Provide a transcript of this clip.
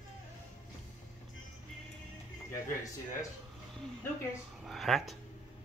You guys ready to see this? Lucas. Hat.